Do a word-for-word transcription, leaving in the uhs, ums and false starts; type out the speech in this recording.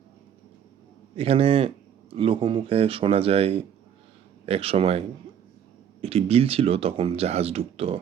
এখানে লোকমুখে শোনা যায় এক সময় একটি বিল ছিল, তখন জাহাজ ঢুকতো।